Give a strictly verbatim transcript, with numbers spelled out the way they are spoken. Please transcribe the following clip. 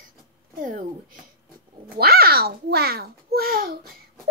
Oh. Wow, wow, wow.